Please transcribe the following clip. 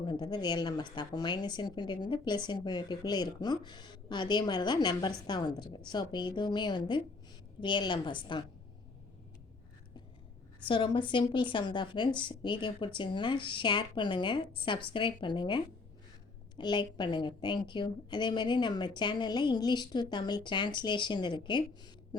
ன்றது real numbers தான். அப்போ மைனஸ் இன்ஃபினிட்டிலேருந்து ப்ளஸ் இன்ஃபினிட்டிக்குள்ளே இருக்கணும். அதே மாதிரி தான் நம்பர்ஸ் தான் வந்திருக்கு. ஸோ அப்போ இதுவுமே வந்து ரியல் நம்பர்ஸ் தான். ஸோ ரொம்ப சிம்பிள் சம் தான் ஃப்ரெண்ட்ஸ். வீடியோ பிடிச்சிருந்தா ஷேர் பண்ணுங்கள், சப்ஸ்கிரைப் பண்ணுங்கள், லைக் பண்ணுங்கள். Thank you. அதே மாதிரி நம்ம சேனலில் English to Tamil translation இருக்குது.